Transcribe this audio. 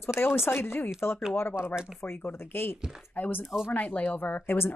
It's what they always tell you to do. You fill up your water bottle right before you go to the gate. It was an overnight layover. It was an